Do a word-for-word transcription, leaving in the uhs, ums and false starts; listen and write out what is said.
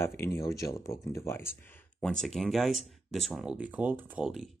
In your jailbroken device. Once again guys, this one will be called Foldy.